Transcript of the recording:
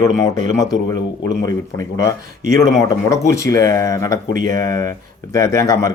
ஈரோடு மாவட்டம் எழுமாத்தூர் ஒழுங்குமுறை விற்பனை கூட, ஈரோடு மாவட்டம் மொடக்குறிச்சியில் நடக்கக்கூடிய தேங்காய் மார்க்கெட்.